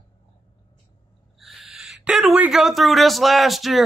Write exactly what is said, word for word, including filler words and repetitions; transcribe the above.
Didn't we go through this last year?